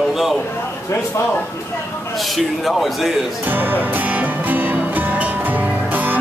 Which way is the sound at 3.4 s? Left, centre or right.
Right.